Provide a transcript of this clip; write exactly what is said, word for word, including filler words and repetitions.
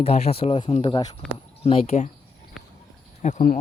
ঘাস আসলে এখন তো ঘাস নাইকে এখন।